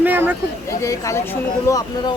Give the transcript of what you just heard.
আমরা খুব এই যে এই কালেকশনগুলো আপনারা।